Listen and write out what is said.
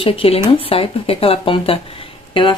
Aqui ele não sai porque aquela ponta ela